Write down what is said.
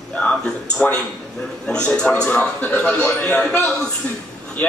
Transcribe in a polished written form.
Yeah, I'm You're 20, would you say 22 and up? 21, yeah.